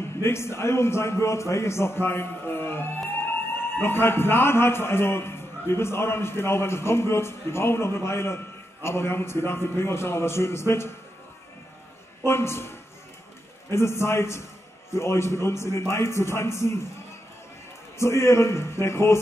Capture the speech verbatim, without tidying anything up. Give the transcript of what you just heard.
Nächsten Album sein wird, welches noch kein, äh, noch kein Plan hat. Also wir wissen auch noch nicht genau, wann es kommen wird. Wir brauchen noch eine Weile, aber wir haben uns gedacht, wir bringen euch da mal was Schönes mit. Und es ist Zeit für euch, mit uns in den Mai zu tanzen, zu Ehren der großen